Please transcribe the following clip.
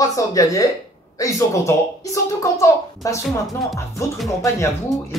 300 de gagnés, et ils sont contents, ils sont tout contents. Passons maintenant à votre campagne à vous. Et